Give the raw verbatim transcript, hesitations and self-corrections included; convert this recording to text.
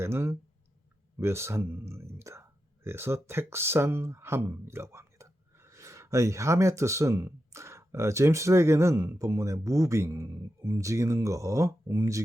는 외산입니다. 그래서 텍산함이라고 합니다. 이 함의 뜻은 어, 제임스 레게는 본문에 moving, 움직이는 거, 움직.